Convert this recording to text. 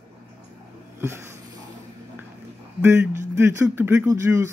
They took the pickle juice.